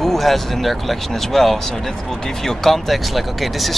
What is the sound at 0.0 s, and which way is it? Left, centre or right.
Speech, centre.